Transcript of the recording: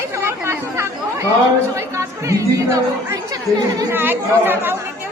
সবার পাশে থাকবো, সবাই কাজ করে এগিয়ে যাবো।